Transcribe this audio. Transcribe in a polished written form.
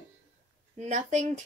Nothing.